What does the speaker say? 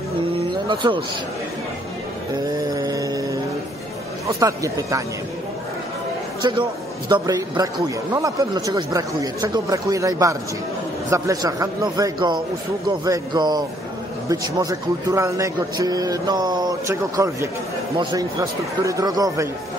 No cóż, ostatnie pytanie. Czego w Dobrej brakuje? No na pewno czegoś brakuje. Czego brakuje najbardziej? Zaplecza handlowego, usługowego, być może kulturalnego, czy no czegokolwiek. Może infrastruktury drogowej.